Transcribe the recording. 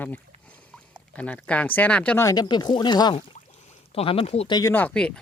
ครับนี่ ขนาดกลางแช่น้ำเจ้าน้อยจะไปผุในท้อง ต้องให้มันผุแต่อยู่นอกพี่